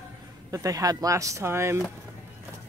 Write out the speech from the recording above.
that they had last time.